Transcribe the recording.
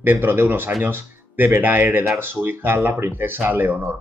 Dentro de unos años deberá heredar su hija, la princesa Leonor.